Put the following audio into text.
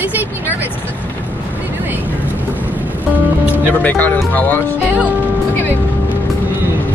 These make me nervous. What are you doing? You never make out in a car wash? Ew. Okay, babe.